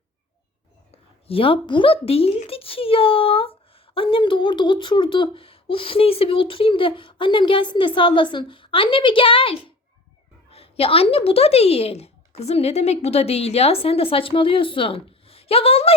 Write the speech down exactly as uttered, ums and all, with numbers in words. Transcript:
Ya bura değildi ki ya. Annem de orada oturdu. Uf neyse bir oturayım da annem gelsin de sallasın. Anne bir gel. Ya anne bu da değil. Kızım ne demek bu da değil ya? Sen de saçmalıyorsun. Ya vallahi.